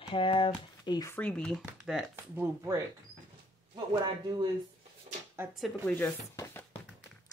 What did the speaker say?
Have a freebie that's blue brick, but what I do is I typically just